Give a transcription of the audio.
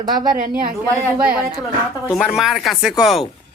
বাবারে নিয়ে দুবাই। তোমার মার কাছে কও।